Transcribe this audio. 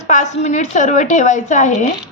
5 minute सर्व ठेवायचं आहे.